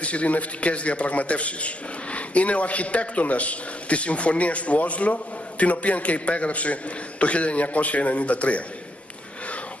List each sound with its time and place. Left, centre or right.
0.0 s a man's voice: left